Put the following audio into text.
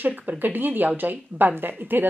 शिड़क पर गड्डियें दी आओजाई बंद ऐ। इत्थे दा।